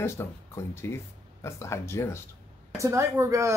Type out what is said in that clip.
Dentists don't clean teeth. That's the hygienist. Tonight we're